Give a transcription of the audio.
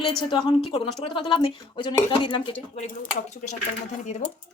তো এখন কি করবো, নষ্ট করে তো ফালতু লাভ নেই, ওই জন্য এটা দিয়ে দিলাম কেটে। এবার এগুলো সব কিছু প্রেশার কুকারের মধ্যে আমি দিয়ে দেবো।